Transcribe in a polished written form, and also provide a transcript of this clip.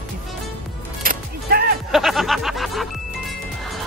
痛い。